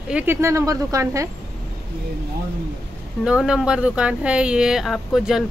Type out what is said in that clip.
ये कितना नंबर दुकान है? ये 9 नंबर। 9 नंबर दुकान है। ये आपको।